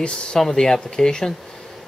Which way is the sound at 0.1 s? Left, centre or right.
Centre.